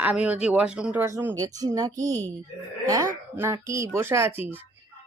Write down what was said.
আমি বলছি ওয়াশরুম টোয়াশরুম গেছিস নাকি? হ্যাঁ, নাকি বসে আছিস?